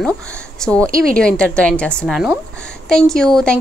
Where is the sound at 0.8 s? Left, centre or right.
Right.